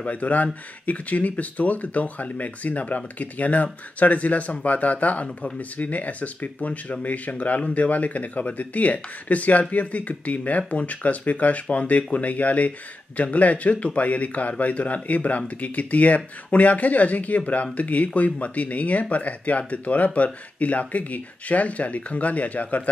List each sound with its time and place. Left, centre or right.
0.0 s speech: left